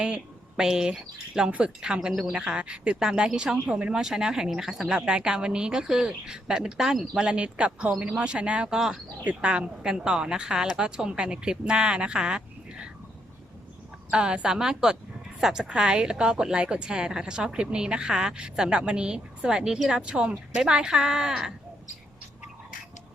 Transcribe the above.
ไป ลองฝึกทำกันดูนะคะ ติดตามได้ที่ช่อง Pro Minimal Channel แห่งนี้นะคะสำหรับรายการวันนี้ก็คือแบดมินตันวันละนิดกับ Pro Minimal Channel ก็ติดตามกันต่อนะคะ แล้วก็ชมกันในคลิปหน้านะคะ สามารถกด subscribe แล้วก็กดไลค์กดแชร์นะคะ ถ้าชอบคลิปนี้นะคะสำหรับวันนี้สวัสดีที่รับชม บ๊ายบายค่ะ